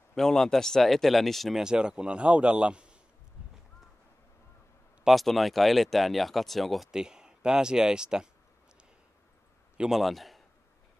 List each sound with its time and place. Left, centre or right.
0.1 s speech: centre
1.6 s speech: centre
5.0 s speech: centre
6.9 s speech: centre
9.8 s a man's voice: centre